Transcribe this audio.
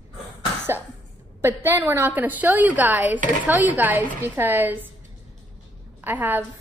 So, but then we're not gonna show you guys or tell you guys because I have